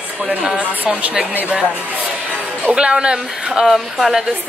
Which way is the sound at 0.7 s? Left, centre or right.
Right.